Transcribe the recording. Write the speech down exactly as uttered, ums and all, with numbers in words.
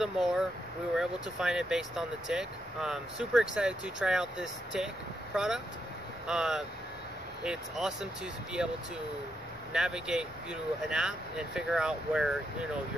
The mower, we were able to find it based on the tick. Um, super excited to try out this tick product. Uh, it's awesome to be able to navigate through an app and figure out where you know your